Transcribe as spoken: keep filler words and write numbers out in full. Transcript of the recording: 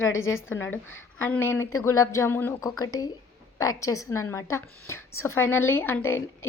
Ready చేస్తున్నాడు. And నేనైతే గులాబ్ జామున్ ఒక్కొక్కటి ప్యాక్ చేశాను అనమాట. సో ఫైనల్లీ అంటే.